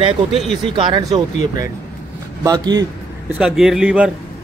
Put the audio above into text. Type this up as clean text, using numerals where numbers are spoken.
Crack होती है, इसी कारण से होती है फ्रेंड। बाकी इसका गियर लीवर।